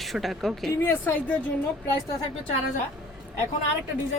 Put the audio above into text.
টাকা, ওকে। প্রিমিয়াম সাইজের জন্য প্রাইসটা থাকবে 4000। এখন আরেকটা ডিজাইন।